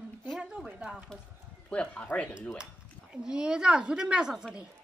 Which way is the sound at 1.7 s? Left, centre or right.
Centre.